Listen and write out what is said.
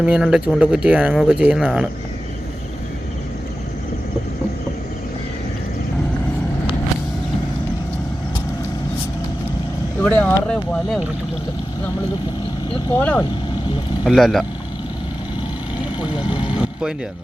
മീനുണ്ട് ചൂണ്ടക്കുറ്റി അനങ്ങുകയൊക്കെ ചെയ്യുന്നതാണ്. ഇവിടെ ആരുടെ വല ഉരുട്ടിട്ടുണ്ട്. നമ്മളിത് പൊക്കി. ഇത് കോല വല. അല്ല അല്ല, 30-ന്റെ.